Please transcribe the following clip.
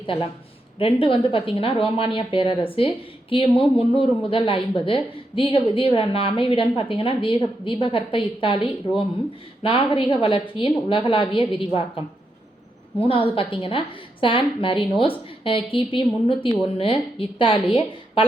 தளம். ரெண்டு வந்து பார்த்திங்கன்னா ரோமானிய பேரரசு, கிமு 300 முதல் 50. அமைவிடம்னு பார்த்தீங்கன்னா தீபகற்ப இத்தாலி, ரோம். நாகரிக வளர்ச்சியின் உலகளாவிய விரிவாக்கம். மூணாவது பார்த்தீங்கன்னா சான் மரினோஸ், கிபி 301, இத்தாலி. பல.